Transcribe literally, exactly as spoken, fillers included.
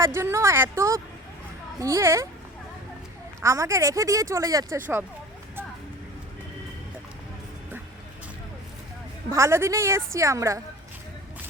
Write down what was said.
তার জন্য এত ইয়ে, আমাকে রেখে দিয়ে চলে যাচ্ছে সব। ভালো দিনেই এসছি আমরা।